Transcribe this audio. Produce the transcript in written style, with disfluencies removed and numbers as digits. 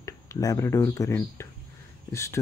Labrador Current.